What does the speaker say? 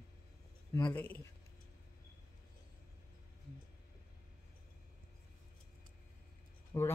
Maliit. Walang.